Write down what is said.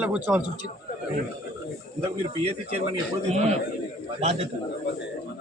కూర్చోవాల్సి వచ్చింది. ఇంతకు మీరు పిఎస్సీ చైర్మన్ ఎప్పుడు తీసుకున్నారు బాధ్యత?